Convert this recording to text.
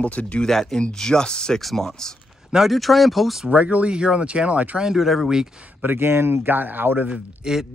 Able to do that in just 6 months. Now, I do try and post regularly here on the channel. I try and do it every week, but again, got out of it.